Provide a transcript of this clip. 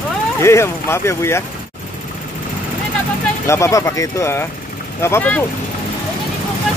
Iya, maaf ya Bu ya. Nggak apa-apa pakai itu ah. Nggak apa-apa Bu.